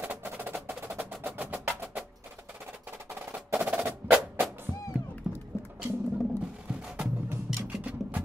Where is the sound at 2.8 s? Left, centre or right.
Right.